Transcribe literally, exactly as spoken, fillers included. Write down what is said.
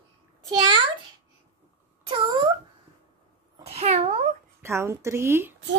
Two, two, two, Count three.